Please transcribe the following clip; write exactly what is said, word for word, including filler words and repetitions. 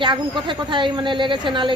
আগুন কোথায় কোথায় মানে লেগেছে না।